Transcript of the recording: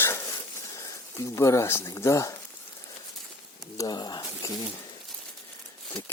Підберезник, да? Да, такий.